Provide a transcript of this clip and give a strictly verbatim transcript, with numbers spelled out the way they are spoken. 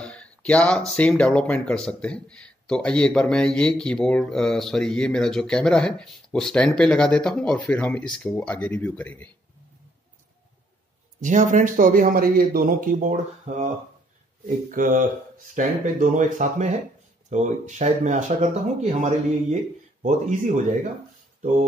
क्या same development कर सकते हैं। तो आइए एक बार मैं ये कीबोर्ड सॉरी ये मेरा जो कैमरा है वो स्टैंड पे लगा देता हूँ और फिर हम इसको आगे रिव्यू करेंगे। जी हाँ फ्रेंड्स, तो अभी हमारे ये दोनों कीबोर्ड एक स्टैंड पे दोनों एक साथ में है, तो शायद मैं आशा करता हूँ कि हमारे लिए ये बहुत इजी हो जाएगा। तो।